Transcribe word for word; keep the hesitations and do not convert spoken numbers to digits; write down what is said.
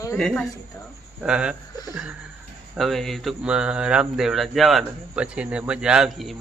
પછી તો હા. હવે ટૂંકમાં રામદેવરા જવાના, પછી ને મજા આવી.